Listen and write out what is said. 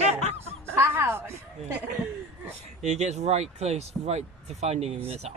How? Yeah. He gets right close, right to finding him, and it's like,